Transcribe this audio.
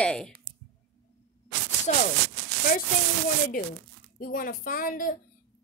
Okay. So, first thing we want to do, we want to find the